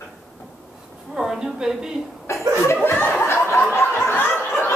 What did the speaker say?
For our new baby.